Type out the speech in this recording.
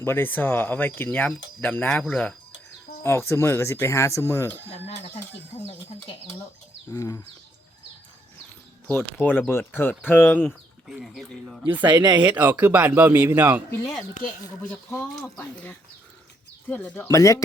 บ่ได้ซอเอาไว้กินยามดำนาพุ่นเหรอ ออกซุมื้อก็สิไปหาซุมื้อ ดำนาก็ทั้งกินทั้งนึ่งทั้งแกงโลด โพดโพระเบิดเถิดเทิง ปีนี้เห็ดเลย อยู่ไสแน่เห็ดออกคือบ้านบ่มีพี่น้อง ปีแรกนี่แกงก็บ่อยากพอไปนะ เทื่อละดอก บรรยาก